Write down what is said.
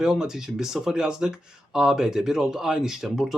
olmadığı için bir 0 yazdık. AB'de 1 oldu. Aynı işlem burada.